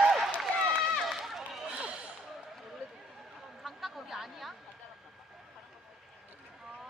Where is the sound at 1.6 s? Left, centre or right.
Right.